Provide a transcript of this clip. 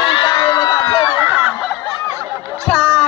ใจเลยค่ะเที่ยวนี้ค่ะ ค่ะ